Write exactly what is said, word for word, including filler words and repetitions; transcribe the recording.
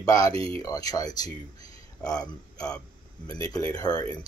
Anybody or try to um, uh, manipulate her into.